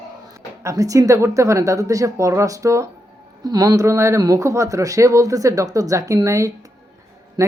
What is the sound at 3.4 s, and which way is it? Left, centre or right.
Speech, right.